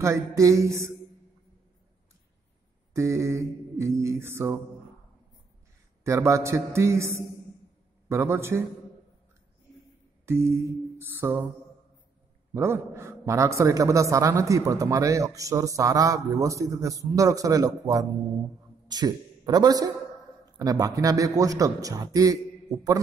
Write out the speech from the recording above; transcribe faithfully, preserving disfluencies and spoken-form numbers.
થાય? તેઈસ, તેઈસ. ત્યારબાદ છે ત્રીસ, બરાબર છે? ત્રીસ, બરાબર. મારા અક્ષર એટલા બધા સારા નથી, પણ તમારે અક્ષર સારા, વ્યવસ્થિત અને સુંદર અક્ષરે લખવાનું છે, બરાબર છે? અને બાકીના બે કોષ્ટક જાતે ઉપર.